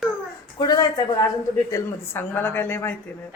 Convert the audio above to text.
कुठे जायचंय बघ, अजून तू डिटेल मध्ये सांग, मला काय लय माहिती नाही.